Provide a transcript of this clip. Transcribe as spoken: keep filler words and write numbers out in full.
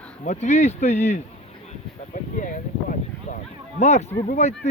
Матвій стоїть. Та потеря, не бачу сам. Макс, вибивай ти.